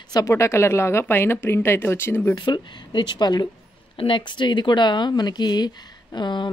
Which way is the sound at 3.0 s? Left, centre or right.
Left.